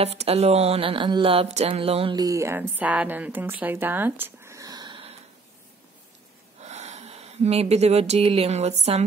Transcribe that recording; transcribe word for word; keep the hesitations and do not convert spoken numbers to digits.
Left alone and unloved and lonely and sad and things like that. Maybe they were dealing with some.